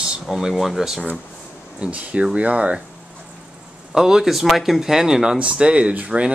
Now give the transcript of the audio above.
Only one dressing room. And here we are. Oh look, it's my companion on stage, Rayna